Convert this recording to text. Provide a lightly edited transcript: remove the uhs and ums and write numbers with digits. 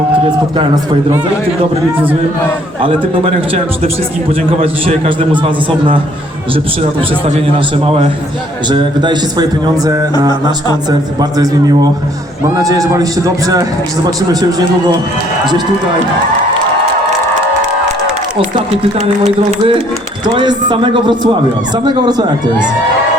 Które spotkałem na swojej drodze, i tym dobrym, i tym złym, ale tym numerem chciałem przede wszystkim podziękować dzisiaj każdemu z was osobna, że przyszedł na to przedstawienie nasze małe, że wydaliście swoje pieniądze na nasz koncert, bardzo jest mi miło. Mam nadzieję, że bawiliście się dobrze i że zobaczymy się już niedługo gdzieś tutaj. Ostatnie pytanie, moi drodzy. Kto jest z samego Wrocławia? Z samego Wrocławia kto jest?